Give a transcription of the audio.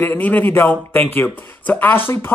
it. And even if you don't, thank you. So Ashley